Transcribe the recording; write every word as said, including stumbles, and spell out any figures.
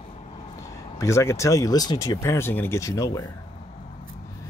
Because I can tell you, listening to your parents ain't gonna get you nowhere.